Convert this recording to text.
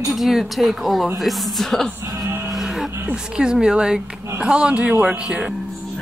Did you take all of this stuff? Excuse me, like, how long do you work here?